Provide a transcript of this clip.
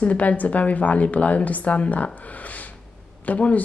The beds are very valuable, I understand that. They wanted